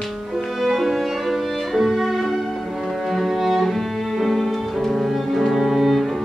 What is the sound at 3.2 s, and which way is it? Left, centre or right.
Music, centre.